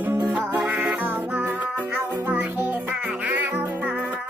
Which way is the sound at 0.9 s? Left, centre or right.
Right.